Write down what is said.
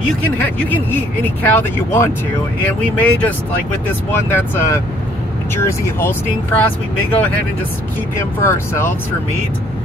You can eat any cow that you want to, and we may just, like with this one that's a Jersey Holstein cross, we may go ahead and just keep him for ourselves for meat.